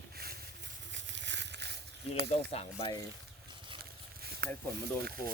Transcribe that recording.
นี่เราต้องสั่งใบ ให้ฝนมาโดนโคน